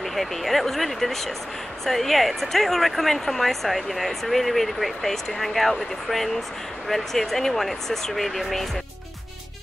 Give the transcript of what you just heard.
Heavy, and it was really delicious. So yeah, it's a total recommend from my side. You know, it's a really, really great place to hang out with your friends, relatives, anyone. It's just really amazing.